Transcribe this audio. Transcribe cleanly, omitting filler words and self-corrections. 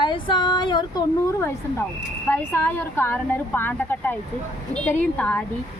വയസ്സായ ഒരു 90 വയസ്സുണ്ടാവും. വയസ്സായ ഒരു കാരണർ പാണ്ടക്കെട്ടായിട്ട് ഇത്രയും താടി.